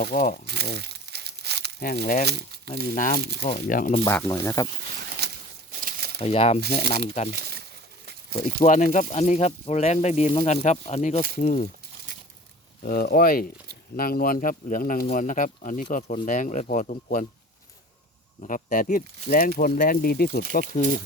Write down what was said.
ก็ แห้งแล้งไม่มีน้ำก็ยังลำบากหน่อยนะครับ พยายามแนะนำกัน ส่วนอีกตัวหนึ่งครับ อันนี้ครับทนแรงได้ดีเหมือนกันครับ อันนี้ก็คือ อ้อยนางนวลครับ เหลืองนางนวลนะครับ อันนี้ก็ทนแรงได้พอสมควร นะครับ แต่ที่แรงทนแรงดีที่สุดก็คือ